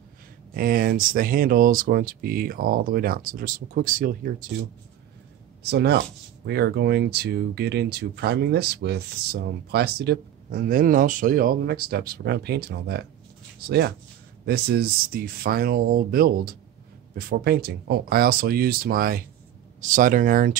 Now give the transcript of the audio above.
And the handle is going to be all the way down. So there's some quick seal here too. So now we are going to get into priming this with some Plasti Dip, and then I'll show you all the next steps. We're going to paint and all that. So yeah, this is the final build before painting. Oh, I also used my soldering iron.